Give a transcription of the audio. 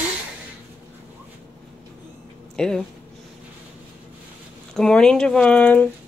Ew. Good morning, Javon.